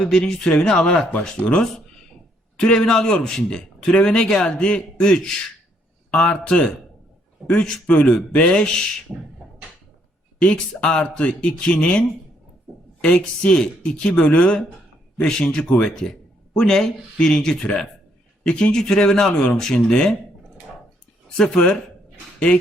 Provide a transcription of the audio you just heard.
Birinci türevini alarak başlıyoruz. Türevini alıyorum şimdi. Türevine geldi 3 artı 3 bölü 5 x artı 2'nin eksi 2 bölü 5. kuvveti. Bu ne? Birinci türev. İkinci türevini alıyorum şimdi. 0.